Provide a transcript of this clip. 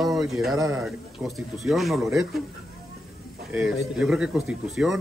Llegar a Constitución o Loreto. Yo creo que Constitución.